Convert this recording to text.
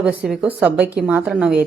ಬಸಿಬೇಕು. ಸಬ್ಬಕ್ಕಿ ಮಾತ್ರ ನಾವು.